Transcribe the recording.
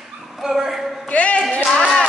Over. Good job.